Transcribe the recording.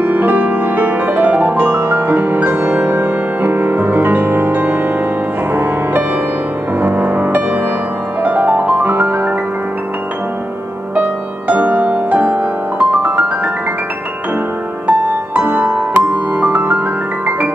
(no speech)